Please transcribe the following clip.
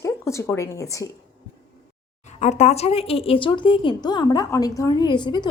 কুচি করে নিয়েছি। আর তাছাড়া এই এঁচোড় দিয়ে কিন্তু আমরা অনেক ধরনের রেসিপি।